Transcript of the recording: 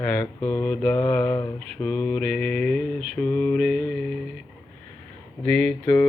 একদা সুরে সুরে দিত।